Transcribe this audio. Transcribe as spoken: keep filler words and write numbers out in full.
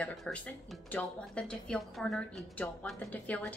Other person. You don't want them to feel cornered. You don't want them to feel